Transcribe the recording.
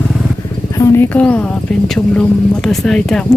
ทางนี้ก็เป็นชมรมมอเตอร์ไซค์จาก